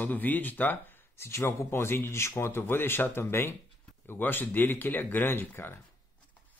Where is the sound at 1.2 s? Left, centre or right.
Left.